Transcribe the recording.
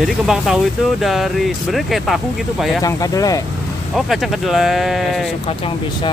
Jadi kembang tahu itu dari sebenarnya kayak tahu gitu Pak ya? Kacang kedelai. Oh, kacang kedelai. Susu kacang bisa.